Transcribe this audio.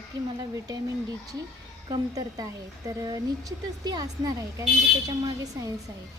की मला व्हिटॅमिन डीची कमतरता आहे, तर निश्चितच ती असणार आहे, कारण की त्याच्यामागे सायन्स आहे.